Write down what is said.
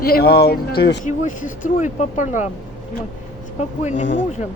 Я его сильно с его сестрой пополам, с покойным мужем.